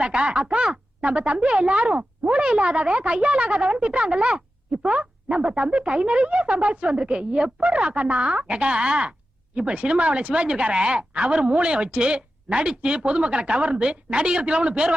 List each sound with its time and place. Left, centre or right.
0.0 s speech: right